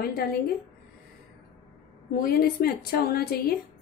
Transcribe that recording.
Oil डालेंगे। मोयन इसमें अच्छा होना चाहिए।